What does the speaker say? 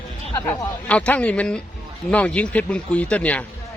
เอาทั้งนี้มันน้องหญิงเพชรบึงกุยต้นเนี่ย